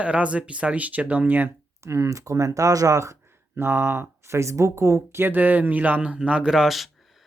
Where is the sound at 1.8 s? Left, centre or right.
Right.